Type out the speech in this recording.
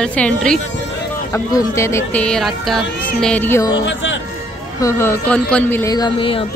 से एंट्री। अब घूमते हैं, देखते हैं रात का सिनेरियो, कौन कौन मिलेगा हमें यहाँ पे।